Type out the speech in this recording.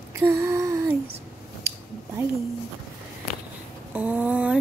Guys, bye. On.